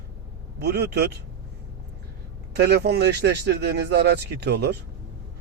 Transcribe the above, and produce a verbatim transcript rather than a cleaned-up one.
Bluetooth, telefonla eşleştirdiğinizde araç kiti olur.